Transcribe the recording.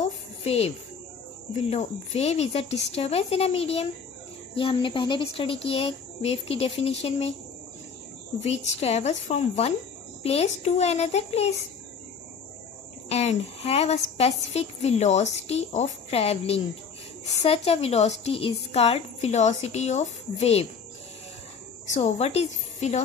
Of wave. Wave is a disturbance in a medium. ये हमने पहले भी study की है wave की definition में, which travels from one place to another place and have a specific velocity of traveling. Such a velocity is called velocity of wave. So what is velocity?